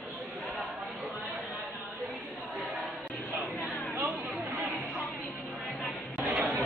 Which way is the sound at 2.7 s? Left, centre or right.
Centre.